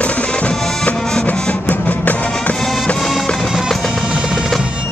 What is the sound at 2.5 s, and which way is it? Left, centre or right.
Music, centre.